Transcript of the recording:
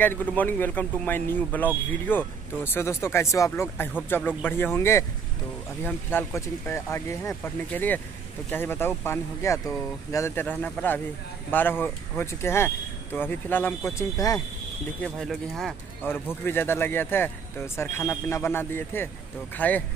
Guys, good morning, welcome to my new blog video. तो दोस्तों कैसे हो आप लोग? I hope जो आप लोग बढ़िया होंगे। तो अभी हम फिलहाल कोचिंग पे आ गए हैं पढ़ने के लिए। तो क्या ही बताऊँ, पानी हो गया तो ज़्यादा देर रहना पड़ा। अभी 12 हो चुके हैं। तो अभी फ़िलहाल हम कोचिंग पे हैं। देखिए भाई लोग यहाँ, और भूख भी ज़्यादा लग गया था तो सर खाना पीना बना दिए थे तो खाए।